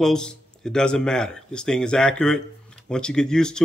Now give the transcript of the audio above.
Close, it doesn't matter. This thing is accurate. Once you get used to